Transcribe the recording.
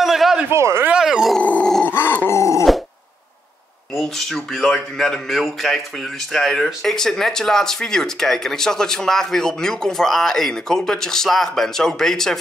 Daar gaat hij voor. Ja. Monster be like die net een mail krijgt van jullie strijders. Ik zit net je laatste video te kijken en ik zag dat je vandaag weer opnieuw komt voor A1. Ik hoop dat je geslaagd bent. Zou ook beter zijn.